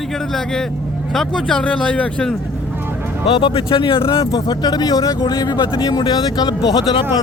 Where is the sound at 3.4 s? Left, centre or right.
Left.